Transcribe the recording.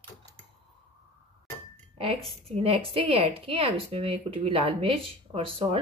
Eggs, 3 eggs थे ये add किए। अब इसमें मैंने कुटी हुई लाल मिर्च और सॉल्ट।